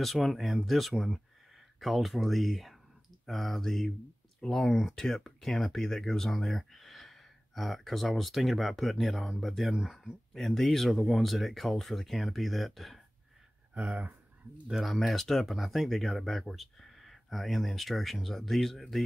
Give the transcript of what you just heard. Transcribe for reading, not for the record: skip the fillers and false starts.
This one and this one called for the long tip canopy that goes on there, because I was thinking about putting it on, but then, and these are the ones that it called for the canopy that I messed up, and I think they got it backwards in the instructions. These